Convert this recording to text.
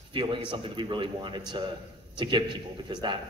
Feeling is something that we really wanted to give people, because that